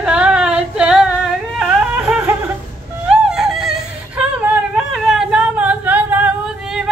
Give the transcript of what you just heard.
আমার বাবা নামাজ।